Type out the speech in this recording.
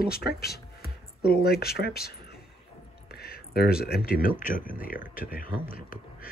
Little stripes, little leg stripes. There is an empty milk jug in the yard today, huh, little boo?